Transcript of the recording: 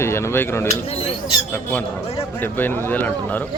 80కి 2,000 తక్కువ అంటున్నారు, 78,000 అంటున్నారు.